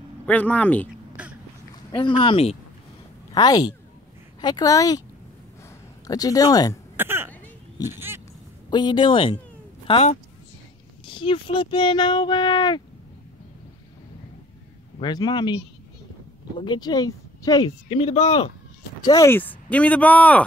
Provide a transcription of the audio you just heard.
Where's mommy? Where's mommy? Hi. Hi, Chloe. What you doing? What you doing? Huh? You flipping over. Where's mommy? Look at Chase. Chase, give me the ball. Chase, give me the ball.